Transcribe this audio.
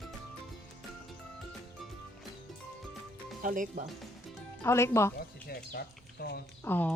เอาเล็กบ่ เอาเล็กบอก ว่าสิแทกตัดต่อ อ๋อ